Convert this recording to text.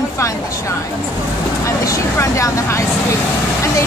Finally shines. And the sheep run down the high street, and they